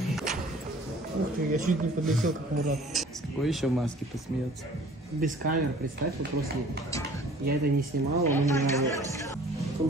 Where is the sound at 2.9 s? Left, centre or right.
Centre.